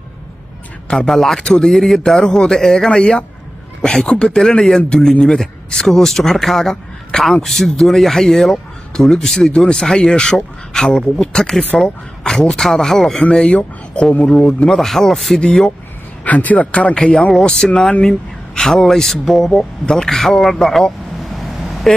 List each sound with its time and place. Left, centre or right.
0.9 s speech: centre
13.2 s speech: centre
14.7 s speech: centre
16.3 s a man's voice: left
17.0 s speech: centre